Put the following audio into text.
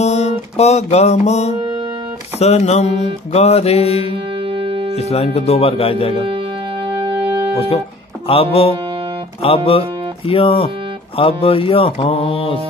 प ग म सनम गा रे, इस लाइन को दो बार गाया जाएगा। उसको अब यहाँ।